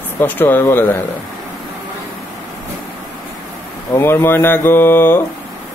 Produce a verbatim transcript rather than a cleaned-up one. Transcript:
স্পষ্টভাবে বলে দেখা যায়। ওমর ময়না গো।